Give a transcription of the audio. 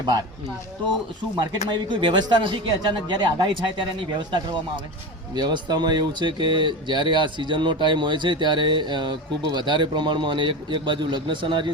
બહાર. તો શું માર્કેટમાં એવી કોઈ વ્યવસ્થા નથી કે અચાનક જ્યારે આગાહી થાય ત્યારે એની વ્યવસ્થા કરવામાં આવે? વ્યવસ્થામાં એવું છે કે જ્યારે આ સિઝનનો ટાઈમ હોય છે ત્યારે ખૂબ વધારે પ્રમાણમાં અને એક બાજુ લગ્ન સનારી.